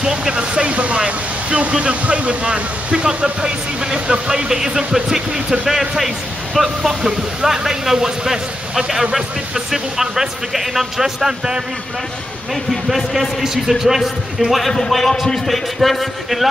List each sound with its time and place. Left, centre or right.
0.0 s a sound: centre
0.3 s speech: right
3.4 s speech: centre
6.9 s speech: centre
12.9 s speech: centre
14.7 s a man's voice: centre